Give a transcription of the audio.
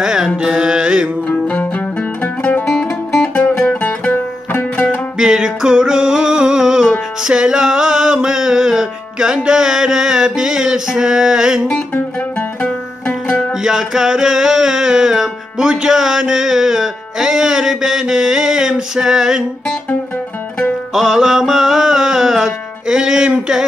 Bir kuru selamı gönderebilsen, yakarım bu canı eğer benimsen. Ağlamaz elimde.